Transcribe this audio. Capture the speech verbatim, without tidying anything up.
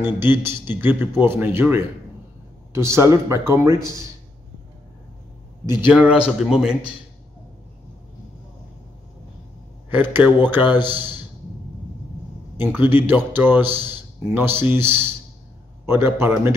Indeed the great people of Nigeria, to salute my comrades, the generals of the moment, healthcare workers, including doctors, nurses, other paramedics.